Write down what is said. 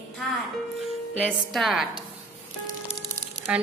Thar. Let's start.